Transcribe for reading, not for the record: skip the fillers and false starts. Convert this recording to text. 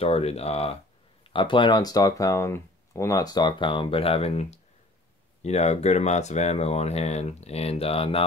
Started. I plan on stockpiling, well, not stockpiling, but having, you know, good amounts of ammo on hand. And now